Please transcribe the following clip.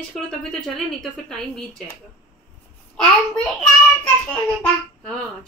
करो तभी तो चले, नहीं तो फिर टाइम बीत जाएगा। टाइम बीत जाएगा। हाँ।